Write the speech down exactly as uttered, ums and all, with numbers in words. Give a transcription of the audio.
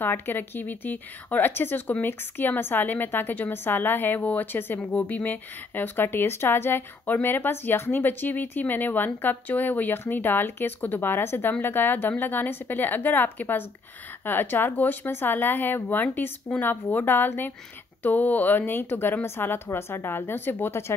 काट के रखी हुई थी और अच्छे से उसको मिक्स किया मसाले में, ताकि जो मसाला है वो अच्छे से गोभी में उसका टेस्ट आ जाए। और मेरे पास यखनी बची हुई थी, मैंने वन कप जो है वो यखनी डाल के इसको दोबारा से दम लगाया। दम लगाने से पहले अगर आपके पास अचार गोश्त मसाला है, वन टीस्पून आप वो डाल दें, तो नहीं तो गरम मसाला थोड़ा सा डाल दें, उससे बहुत अच्छा।